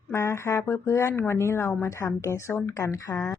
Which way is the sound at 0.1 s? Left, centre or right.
Left.